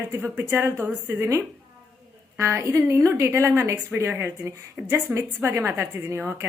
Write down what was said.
ಪಿಕ್ಚರಲ್ಲಿ ತೋರಿಸ್ತಿದ್ದೀನಿ. ಇದನ್ನ ಇನ್ನೂ ಡೀಟೇಲಾಗಿ ನಾನು ನೆಕ್ಸ್ಟ್ ವಿಡಿಯೋ ಹೇಳ್ತೀನಿ. ಜಸ್ಟ್ ಮಿತ್ಸ್ ಬಗ್ಗೆ ಮಾತಾಡ್ತಿದ್ದೀನಿ, ಓಕೆ.